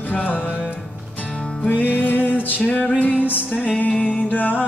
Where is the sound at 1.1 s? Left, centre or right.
Left.